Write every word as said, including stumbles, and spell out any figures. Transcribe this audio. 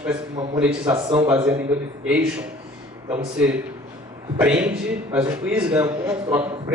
Espécie de uma monetização baseada em gamification. Então você aprende, faz um quiz, ganha um ponto, troca por